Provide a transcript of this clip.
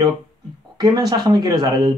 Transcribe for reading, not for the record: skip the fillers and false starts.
Pero, ¿qué mensaje me quieres dar? ¿El